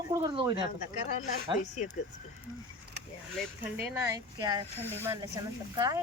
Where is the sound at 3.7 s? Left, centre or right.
Centre.